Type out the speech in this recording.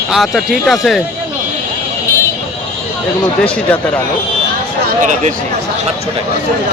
আচ্ছা ঠিক আছে। এগুলো দেশি জাতের আলু। এটা দেশি, 700 টাকা।